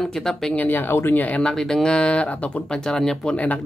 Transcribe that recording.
Kita pengen yang audionya enak didengar ataupun pancarannya pun enak.